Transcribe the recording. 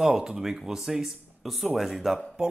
Pessoal, tudo bem com vocês? Eu sou Wesley da Polo.